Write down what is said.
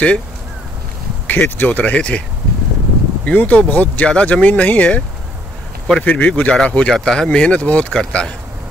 से खेत जोत रहे थे। यूं तो बहुत ज़्यादा ज़मीन नहीं है, पर फिर भी गुजारा हो जाता है, मेहनत बहुत करता है।